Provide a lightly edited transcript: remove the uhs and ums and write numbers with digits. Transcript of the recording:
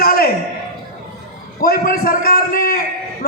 ચાલે. કોઈ પણ સરકારને.